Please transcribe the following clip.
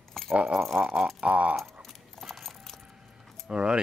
Ah, ah, ah, ah, ah. Alrighty.